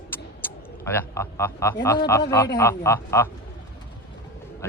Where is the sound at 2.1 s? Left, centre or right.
Centre.